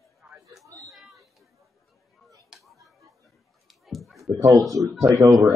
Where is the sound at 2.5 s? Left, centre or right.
Centre.